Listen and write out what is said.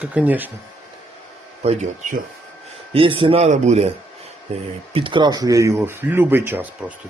Конечно. Пойдет. Все. Если надо буде, підкрашу я його в любий час просто.